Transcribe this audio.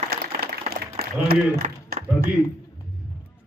అలాగే ప్రతి